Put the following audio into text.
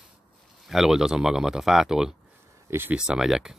Eloldozom magamat a fától, és visszamegyek.